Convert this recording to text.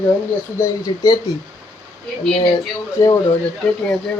અંજે સુધારી છે ટેટી અને ચેવડો, એટલે ટેટી અને ચેવડો.